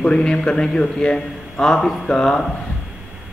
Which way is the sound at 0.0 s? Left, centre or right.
Centre.